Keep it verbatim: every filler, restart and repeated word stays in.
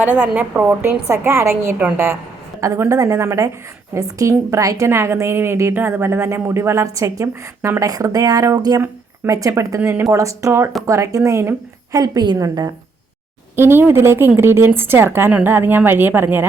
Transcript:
അതുപോലെ തന്നെ പ്രോട്ടീൻസൊക്കെ അടങ്ങിയിട്ടുണ്ട്. അതുകൊണ്ട് തന്നെ നമ്മുടെ സ്കിൻ ബ്രൈറ്റൻ ആകുന്നതിന് വേണ്ടിയിട്ടും അതുപോലെ തന്നെ മുടി വളർച്ചയ്ക്കും നമ്മുടെ ഹൃദയാരോഗ്യം മെച്ചപ്പെടുത്തുന്നതിനും കൊളസ്ട്രോൾ കുറയ്ക്കുന്നതിനും ഹെൽപ്പ് ചെയ്യുന്നുണ്ട്. ഇനിയും ഇതിലേക്ക് ഇൻഗ്രീഡിയൻസ് ചേർക്കാനുണ്ട്, അത് ഞാൻ വഴിയെ പറഞ്ഞുതരാം.